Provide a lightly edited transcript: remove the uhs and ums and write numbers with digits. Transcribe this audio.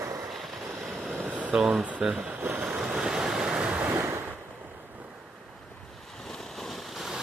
Сонце.